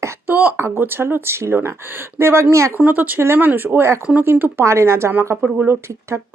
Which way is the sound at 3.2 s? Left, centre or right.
Right.